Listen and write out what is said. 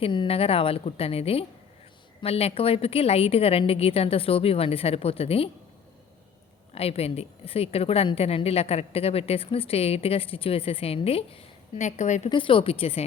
తిన్నగా రావాలి కుట్టు అనేది. మళ్ళీ నెక్ వైపుకి లైట్గా 2 గీతలంతా స్లోప్ ఇవ్వండి, సరిపోతుంది. అయిపోయింది. సో ఇక్కడ కూడా అంతేనండి, ఇలా కరెక్ట్గా పెట్టేసుకుని స్ట్రైట్గా స్టిచ్ వేసేసేయండి. నెక్ వైపుకి స్లోప్ ఇచ్చేసేయండి.